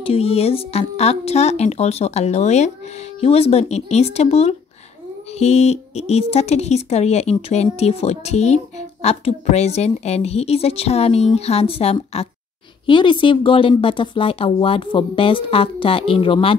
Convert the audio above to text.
2 years, an actor and also a lawyer. He was born in Istanbul. He started his career in 2014 up to present, and he is a charming, handsome actor. He received Golden Butterfly Award for Best Actor in Romantic.